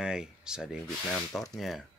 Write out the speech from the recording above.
Xài điện Việt Nam tốt nha.